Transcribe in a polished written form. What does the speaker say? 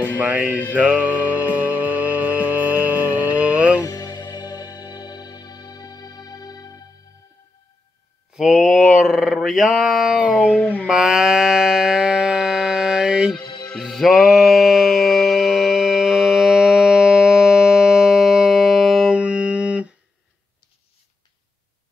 Mijn zoon. Voor jou, mijn zoon.